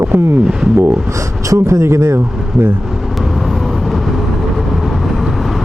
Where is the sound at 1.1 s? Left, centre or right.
Right.